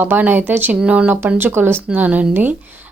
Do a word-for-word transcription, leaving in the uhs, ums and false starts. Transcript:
బాబాని అయితే చిన్న ఉన్నప్పటి నుంచి కొలుస్తున్నానండి.